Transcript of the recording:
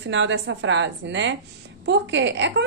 Final dessa frase, né? Porque é como